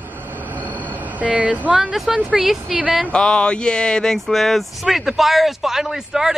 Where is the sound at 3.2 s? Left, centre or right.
Centre.